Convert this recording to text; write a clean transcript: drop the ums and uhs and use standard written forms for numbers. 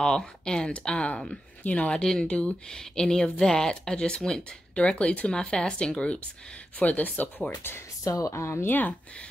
And, you know, I didn't do any of that. I just went directly to my fasting groups for the support. So, yeah.